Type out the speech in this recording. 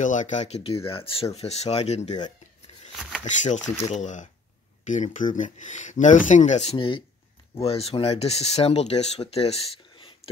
Feel like I could do that surface, so I didn't do it. I still think it'll be an improvement. Another thing that's neat was when I disassembled this with this,